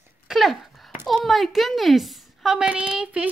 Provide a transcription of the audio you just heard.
Clap. Oh my goodness. How many fish?